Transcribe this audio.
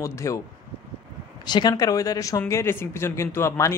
মধ্যেও। সেখানকার ওয়েদারের সঙ্গে রেসিং পিজন কিন্তু মানিয়ে।